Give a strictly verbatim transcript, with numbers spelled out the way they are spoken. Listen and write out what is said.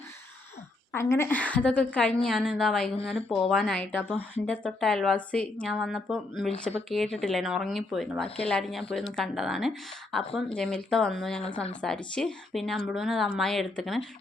അങ്ങനെ അതൊക്കെ കഴിഞ്ഞ് ഞാൻ എന്താ വൈകുന്നേരം പോവാനായിട്ട്. അപ്പോൾ എന്റെ തൊട്ട അയൽവാസി ഞാൻ വന്നപ്പോൾ വിളിച്ചപ്പോൾ കേട്ടിട്ടില്ല, ഞാൻ ഉറങ്ങിപ്പോയിരുന്നു. ബാക്കി എല്ലാവരും ഞാൻ പോയി ഒന്ന് കണ്ടതാണ്. അപ്പം ജമീൽത്ത വന്നു, ഞങ്ങൾ സംസാരിച്ച്. പിന്നെ അമ്പടൂനത് അമ്മായി എടുത്തേക്കണ്.